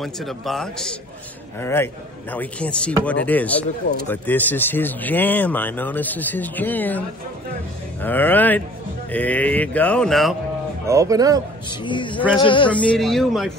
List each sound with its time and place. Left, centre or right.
0.0 s speech: centre
10.9 s speech: centre
11.8 s a man's voice: centre
12.7 s speech: centre